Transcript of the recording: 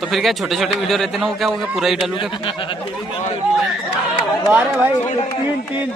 तो फिर क्या छोटे छोटे वीडियो रहते ना, वो क्या हो गया, पूरा ही डालू क्या? अरे भाई, तीन तीन।